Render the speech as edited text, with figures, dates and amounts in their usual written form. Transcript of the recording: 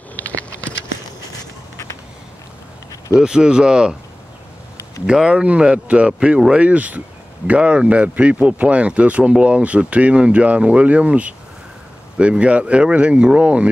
This is a garden that raised garden that people plant. This one belongs to Tina and John Williams. They've got everything growing.